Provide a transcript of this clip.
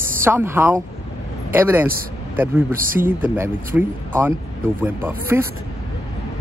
Somehow evidence that we will see the Mavic 3 on November 5th.